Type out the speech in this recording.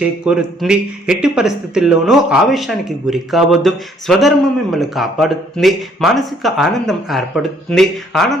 చేకూరుతుంది. ఎట్టి పరిస్థితుల్లోనూ ఆవేశానికి గురి కావద్దు. స్వధర్మం మిమ్మల్ని కాపాడుతుంది. మానసిక ఆనందం ఏర్పడుతుంది. ఆనందం.